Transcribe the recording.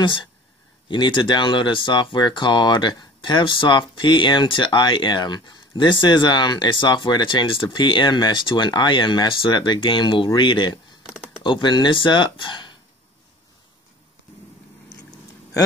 You need to download a software called Pebsoft PM to IM. This is a software that changes the PM mesh to an IM mesh so that the game will read it. Open this up.